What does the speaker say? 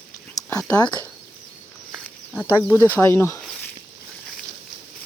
А так буде файно.